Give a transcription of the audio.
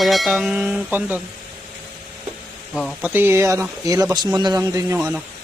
Pa yata ang kwan doon. Oo, pati ano, ilabas mo na lang din yung ano.